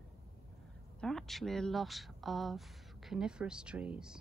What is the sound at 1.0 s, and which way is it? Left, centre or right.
Speech, centre.